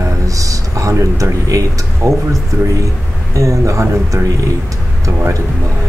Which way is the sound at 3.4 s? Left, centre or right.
Right.